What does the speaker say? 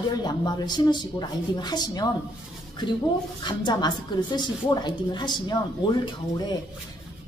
발열 양말을 신으시고 라이딩을 하시면, 그리고 감자 마스크를 쓰시고 라이딩을 하시면 올 겨울에